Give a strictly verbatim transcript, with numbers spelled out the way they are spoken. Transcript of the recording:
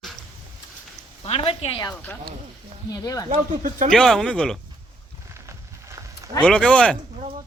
ભાણવડ ક્યાં આવો કા? અહીંયા રહેવાનું. કેવો હે મમ્મી ગોલો? ગોલો કેવો હે?